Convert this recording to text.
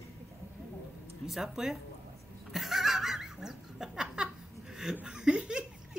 Ni siapa ya?